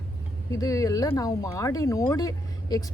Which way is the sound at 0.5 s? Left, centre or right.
Centre.